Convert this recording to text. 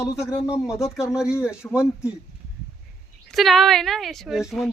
चालू सगळ्यांना मदत करणारी यशवंती. तिचं नाव आहे ना यशवंत. यशवंती.